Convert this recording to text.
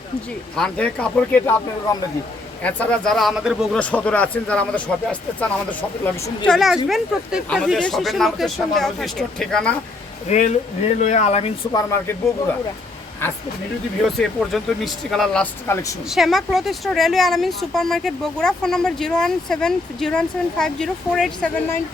থান থেকে কাপড় কেটে আপনাদেরকে আমরা দিই। এছাড়া যারা আমাদের বগুড়া সদরে আছেন, যারা আমাদের শপে আসতে চান, আমাদের শপের লোকেশন দিয়ে দিচ্ছি। চলে আসবেন, প্রত্যেকটা ভিডিও আমাদের শপের শেষে নাম হচ্ছে লোকেশন দেওয়া থাকে। শ্যামা স্টোর, ঠিকানা রেলওয়ে আলামিন সুপার মার্কেট, বগুড়া। বগুড়া। আজকের ভিডিওটি ভিউয়ার্স এ পর্যন্ত, মিষ্টি colour last collection. Shyama cloth store, railway Alamin super market, Bogura. Phone number 017504879।